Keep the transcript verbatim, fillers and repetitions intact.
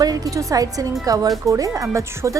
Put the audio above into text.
কিছু site seeing cover করে আমরা সোজা।